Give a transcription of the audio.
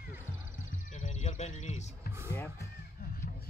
Yeah, man, you gotta bend your knees. Yep.